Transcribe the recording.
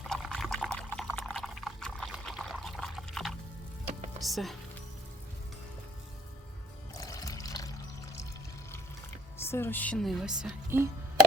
Все. Все розчинилося. І